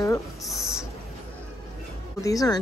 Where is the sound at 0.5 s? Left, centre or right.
Centre.